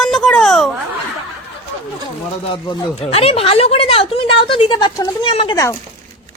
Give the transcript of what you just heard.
বন্ধ করো। তোমারও দাঁত বন্ধ করো। আরে ভালো করে দাও, তুমি দাও তো, দিতে পারছো না, তুমি আমাকে দাও।